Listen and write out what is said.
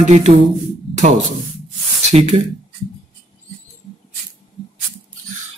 22,000, ठीक है।